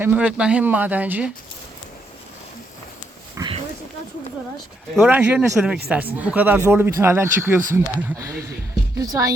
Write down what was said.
Hem öğretmen hem madenci. Gerçekten çok zor aşk. Öğrencilere ne söylemek istersin? Bu kadar zorlu bir tünelden çıkıyorsun. Lütfen.